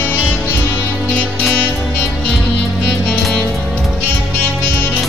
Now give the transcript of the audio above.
(no speech)